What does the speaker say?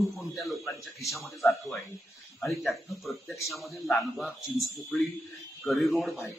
कोणत्या लोकांच्या खिशामध्ये जातो आहे आणि त्यातनं प्रत्यक्षामध्ये लालबाग, चिंचपोकळी, करी रोड, भायखळा.